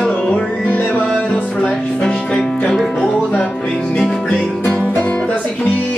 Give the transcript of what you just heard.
Alleweil das Fleisch verstecken oder bin ich blind, dass ich nie